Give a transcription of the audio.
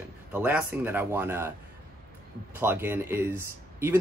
The last thing that I want to plug in is, even